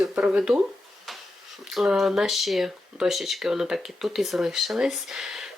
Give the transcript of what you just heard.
Проведу. Наші дощечки, вони так і тут і залишились.